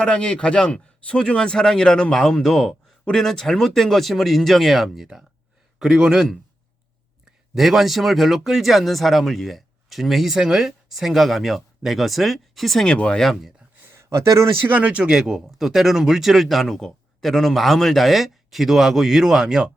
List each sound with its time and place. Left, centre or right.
0.0 s speech: centre
7.5 s speech: centre
12.9 s speech: centre
13.9 s a sound: right
14.7 s speech: centre